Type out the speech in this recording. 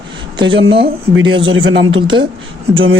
তো এই জন্য বিডিআর জরিপের নাম তুলতে জমি।